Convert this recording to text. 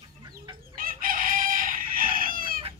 (no speech)